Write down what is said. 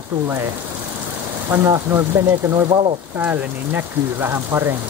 Tulee. Pannaan noin, meneekö noi valot päälle, niin näkyy vähän paremmin.